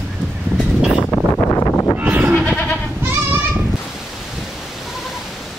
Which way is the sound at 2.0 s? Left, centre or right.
Right.